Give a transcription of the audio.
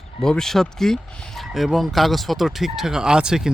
ভবিষ্যৎ কি এবং কাগজপত্র ঠিকঠাক আছে কি।